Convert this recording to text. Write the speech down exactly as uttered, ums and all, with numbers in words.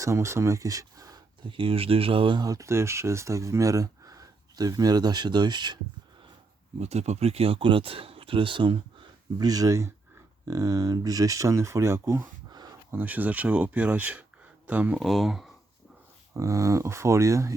Samo są jakieś takie już dojrzałe, ale tutaj jeszcze jest tak w miarę, tutaj w miarę da się dojść, bo te papryki akurat, które są bliżej, yy, bliżej ściany foliaku, one się zaczęły opierać tam o, yy, o folię.